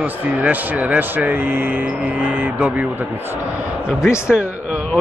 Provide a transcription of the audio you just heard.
Reše i dobiju utakmicu. Vi ste